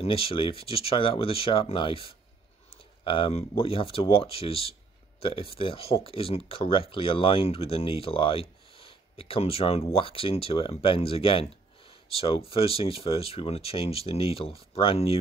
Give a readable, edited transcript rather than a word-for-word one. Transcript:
Initially, if you just try that with a sharp knife, what you have to watch is that if the hook isn't correctly aligned with the needle eye, it comes round, whacks into it and bends again. So first things first, we want to change the needle. Brand new.